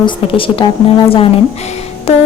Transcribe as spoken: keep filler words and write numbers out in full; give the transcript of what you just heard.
থাকে, সেটা আপনারা জানেন। তো।